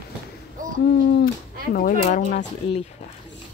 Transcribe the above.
Me voy a llevar unas lijas.